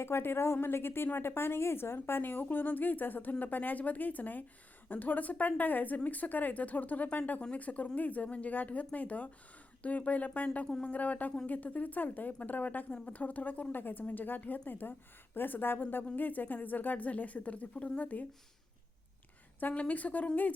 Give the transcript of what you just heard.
एक वाटी रवा म्हणलं की 3 वाटे पाणी घ्यायचं आणि पाणी उकळूनच घ्यायचं, असं थंड पाणी अजिबात घ्यायचं नाही. आणि थोडंसं पाणी टाकायचं, मिक्स करायचं, थोडं थोडं पाणी टाकून मिक्स करून घ्यायचं, म्हणजे गाठ होत नाही. तर तुम्ही पहिलं पाणी टाकून मग रवा टाकून घेतलं तरी चालतं आहे, पण रवा टाकताना पण थोडं थोडं करून टाकायचं, म्हणजे गाठ होत नाही. तर मग असं दाबून दाबून घ्यायचं, एखादी जर गाठ झाली असेल तर ती फुटून जाते. चांगलं मिक्स करून घ्यायचं.